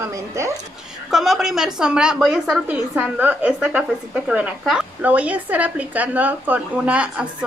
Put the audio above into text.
Como primer sombra voy a estar utilizando esta cafecita que ven acá. Lo voy a estar aplicando con una